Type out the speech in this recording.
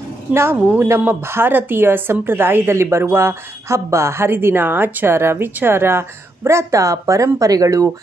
ನಾವು ನಮ್ಮ ಭಾರತೀಯ ಸಂಪ್ರದಾಯದಲ್ಲಿ ಬರುವ ಹಬ್ಬ ಹರಿದಿನ, ಆಚಾರ ವಿಚಾರ, ವ್ರತ ಪರಂಪರೆಗಳು.